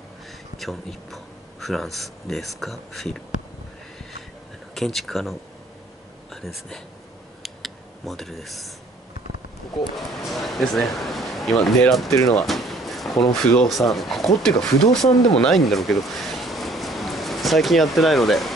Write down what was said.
今日の一本、フランス・レスカフィル。建築家のあれですね、モデルです。ここですね、今狙ってるのはこの不動産。ここっていうか不動産でもないんだろうけど、最近やってないので。